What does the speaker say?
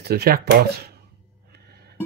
It's a jackpot.